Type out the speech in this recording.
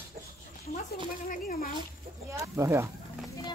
Mas suruh makan lagi nggak mau? Udah ya.